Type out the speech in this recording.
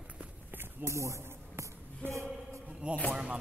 One more. One more.